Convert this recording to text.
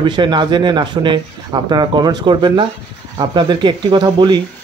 বিষয় না জেনে না শুনে আপনারা কমেন্টস করবেন না। আপনাদেরকে একটি কথা বলি।